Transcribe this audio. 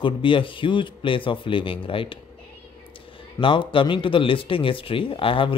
Could be a huge place of living, right? Now coming to the listing history, I have